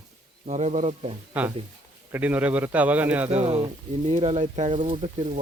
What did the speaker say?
ನೊರೆ ಬರುತ್ತೆ. ಕಡ್ಡಿ ನೊರೆ ಬರುತ್ತೆ. ಅವಾಗ ಅದು ಈ ನೀರೆಲ್ಲ ತೆಗೆದ್ಬಿಟ್ಟು ತಿರ್ಗಿ.